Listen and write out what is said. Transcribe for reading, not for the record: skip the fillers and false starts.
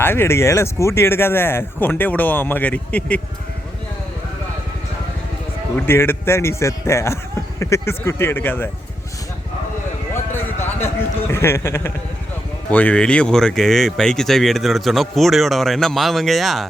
சாவி எடுக்க, ஏல ஸ்கூட்டி எடுக்காத, கொண்டே விடுவோம் அம்மா கறி. ஸ்கூட்டி எடுத்த நீ செத்த, ஸ்கூட்டி எடுக்காத. போய் வெளியே போறதுக்கு பைக்கு சாவி எடுத்துட்டு வர சொன்னா கூடையோட வர என்ன மாவங்கய்யா?